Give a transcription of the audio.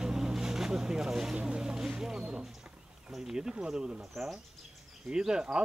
இன்ட்ரெஸ்டிங்கான விஷயம் ஏன் வந்துடும். ஆனால் இது எதுக்கு உதவுதுனாக்கா, இதை.